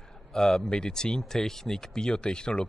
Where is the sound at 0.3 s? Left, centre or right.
Centre.